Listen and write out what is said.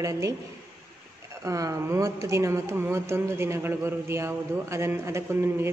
30 ದಿನ ಮತ್ತು 31 ದಿನಗಳು ಬರುವುದು ಯಾವುದು, ಅದಕ್ಕೊಂದು ನಿಮಗೆ.